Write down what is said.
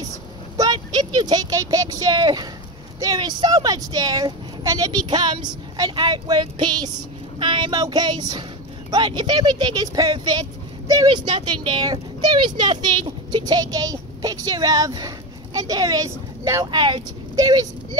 But if you take a picture, there is so much there, and it becomes an artwork piece. I'm okay. But if everything is perfect, there is nothing there. There is nothing to take a picture of, and there is no art. There is